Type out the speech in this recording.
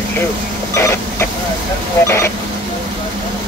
2.